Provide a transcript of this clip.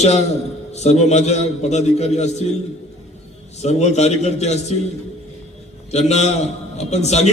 सर्व माझ्या पदाधिकारी असतील, सर्व कार्यकर्ते असतील, त्यांना आपण सांगितलं.